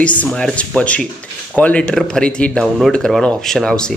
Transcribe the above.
30 March પછી call letter ફરીથી download કરવાનો ઓપ્શન આવશે.